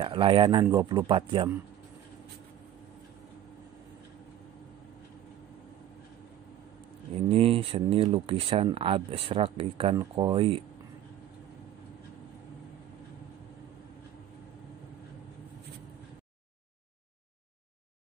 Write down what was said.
Layanan 24 jam. Ini seni lukisan abstrak ikan koi.